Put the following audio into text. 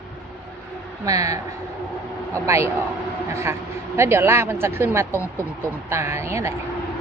มา เอาใบออกนะคะ แล้วเดี๋ยวรากมันจะขึ้นมาตรงตุ่มตุ่มตาอย่างเงี้ยแหละ